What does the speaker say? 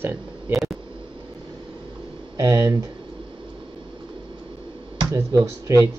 Yeah, and let's go straight